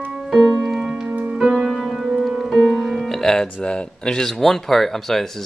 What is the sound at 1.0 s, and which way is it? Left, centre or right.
Music, right.